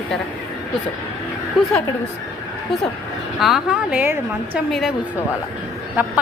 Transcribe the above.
కూర్చో కూర్చో, అక్కడ కూర్చో కూర్చో. ఆహా లేదు, మంచం మీదే కూర్చోవాలా తప్ప.